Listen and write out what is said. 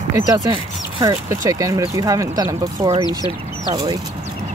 It doesn't hurt the chicken, but if you haven't done it before, you should probably.